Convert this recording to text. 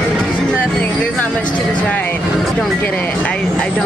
There's nothing, there's not much to this ride. I don't get it. I don't.